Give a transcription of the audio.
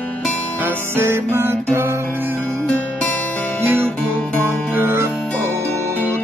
I say, my darling, you were wonderful.